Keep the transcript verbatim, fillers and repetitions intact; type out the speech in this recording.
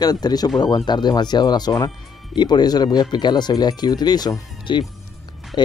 Caracterizo por aguantar demasiado la zona y por eso les voy a explicar las habilidades que yo utilizo. Sí.